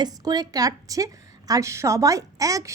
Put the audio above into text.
করে কাটছে আর সবাই এক।